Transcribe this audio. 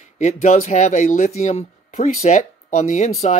It does have a lithium preset on the inside.